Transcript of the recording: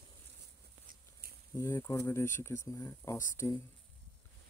ये एक और विदेशी किस्म है, ऑस्टिन।